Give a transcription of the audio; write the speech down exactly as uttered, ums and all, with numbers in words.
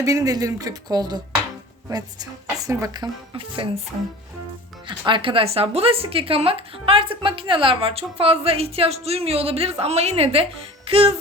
Benim de ellerim köpük oldu. Evet, sür bakalım. Aferin sana. Arkadaşlar, bulaşık yıkamak artık makineler var. Çok fazla ihtiyaç duymuyor olabiliriz ama yine de kız.